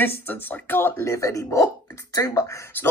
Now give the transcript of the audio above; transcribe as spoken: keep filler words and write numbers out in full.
Existence. I can't live anymore. It's too much. It's not.